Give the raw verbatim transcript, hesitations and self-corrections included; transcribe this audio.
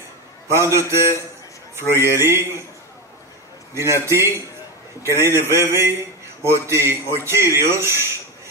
Πάντοτε φλογεροί, δυνατοί και να είναι βέβαιοι ότι ο Κύριος.